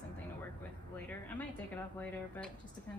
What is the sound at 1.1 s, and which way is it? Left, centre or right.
Speech, centre.